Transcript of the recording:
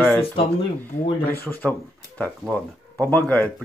При суставных болях. Так, ладно. Помогает.